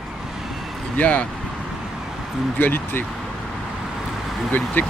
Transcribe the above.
Il y a une dualité. Une dualité.